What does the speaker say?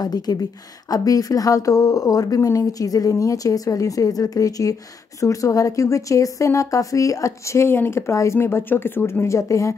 शादी के भी। अभी फ़िलहाल तो और भी मैंने चीज़ें लेनी है चेस वैल्यू से, हेज़ल क्रेची सूट्स वगैरह, क्योंकि चेस से ना काफ़ी अच्छे यानी कि प्राइस में बच्चों के सूट मिल जाते हैं।